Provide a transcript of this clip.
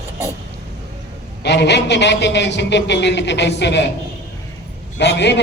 ನಾನು ಒಂದು ಮಾತನ್ನ ಈ ಸಂದರ್ಭದಲ್ಲಿ ಹೇಳಲಿಕ್ಕೆ ಬಯಸ್ತೇನೆ. ನಾನೇನು.